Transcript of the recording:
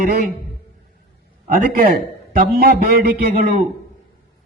ಅದಕ್ಕೆ ತಮ್ಮ ಬೇಡಿಕೆಗಳು.